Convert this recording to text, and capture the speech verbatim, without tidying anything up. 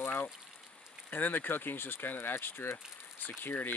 Out. And then the cooking's just kind of extra security.